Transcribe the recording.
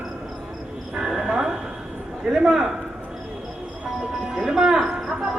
చెల్లెమ్మా, చెల్లెమ్మా, చెల్లెమ్మా. అబ్బా.